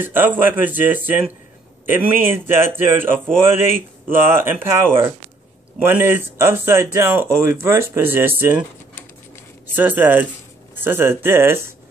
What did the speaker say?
Upright position, it means that there's authority, law, and power. When it's upside down or reverse position, such as this,